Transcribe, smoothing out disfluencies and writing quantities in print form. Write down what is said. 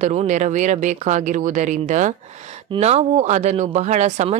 ನೆರವೇರಬೇಕಾಗಿರುವುದರಿಂದ ನಾವು ಅದನ್ನು ಬಹಳ.